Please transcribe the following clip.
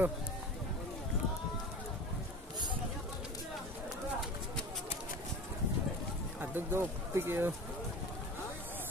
Aduk dopik yo.